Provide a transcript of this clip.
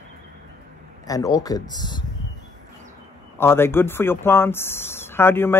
and orchids. Are they good for your plants? How do you make